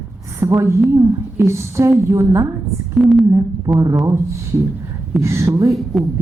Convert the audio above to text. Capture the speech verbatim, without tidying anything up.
В своїм іще юнацькім непороччі йшли у.